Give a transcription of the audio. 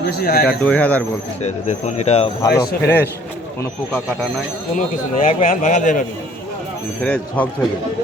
এটা 2000 বলতেছে। দেখুন, এটা ভালো ফ্রেশ, কোনো পোকা কাটা নাই, কোনো কিছু নেই, একবার ভাঙা দিয়ে যাবে। ফ্রেশ ঝকঝকে।